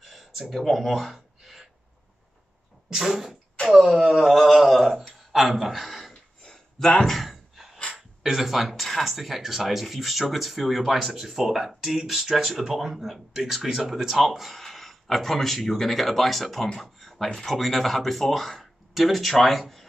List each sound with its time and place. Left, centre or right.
0.0 s speech: centre
1.1 s a sound: centre
2.9 s sneeze: centre
3.9 s speech: centre
6.4 s a sound: centre
7.0 s gasp: centre
8.2 s speech: centre